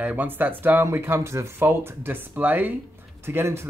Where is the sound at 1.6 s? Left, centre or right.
Right.